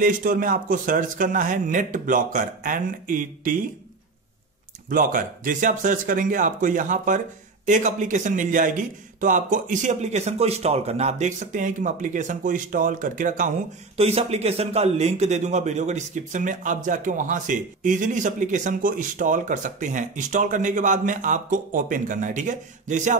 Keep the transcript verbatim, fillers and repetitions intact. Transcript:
Play store में आपको search करना है net blocker, N E T blocker. जैसे आप सर्च करेंगे आपको यहाँ पर एक एप्लीकेशन मिल जाएगी। तो आपको इसी एप्लीकेशन को इंस्टॉल करना है। आप देख सकते हैं कि मैं एप्लीकेशन को इंस्टॉल करके रखा हूं। तो इस एप्लीकेशन का लिंक दे दूंगा वीडियो के डिस्क्रिप्शन में, आप जाके वहां से इजीली इस एप्लीकेशन को इंस्टॉल कर सकते हैं। इंस्टॉल करने के बाद में आपको ओपन करना है, ठीक है। जैसे आप